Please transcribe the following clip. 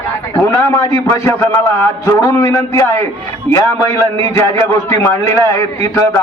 पुन्हा माझी प्रशासनाला हात जोडून विनंती आहे, या महिलांनी ज्या ज्या गोष्टी मांडलेल्या आहेत तिथं.